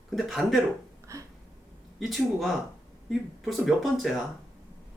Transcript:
근데 반대로 이 친구가 이 벌써 몇 번째야.